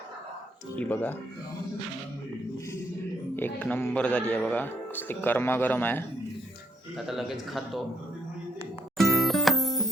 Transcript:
ही बघा, एक नंबर झाली आहे बघा, कसली गरमागरम आहे. आता लगेच खातो.